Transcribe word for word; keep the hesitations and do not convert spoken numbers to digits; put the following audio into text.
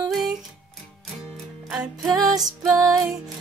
Week I pass by.